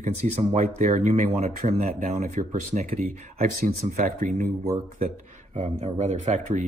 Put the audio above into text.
You can see some white there, and you may want to trim that down if you're persnickety. I've seen some factory new work that, or rather factory